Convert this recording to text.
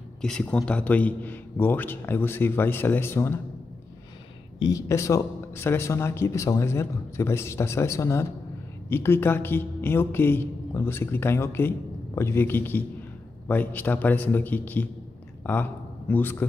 Que esse contato aí goste. Aí você vai e seleciona. E é só selecionar aqui, pessoal, um exemplo. Você vai estar selecionando e clicar aqui em OK. Quando você clicar em OK, pode ver aqui que vai estar aparecendo aqui que a música.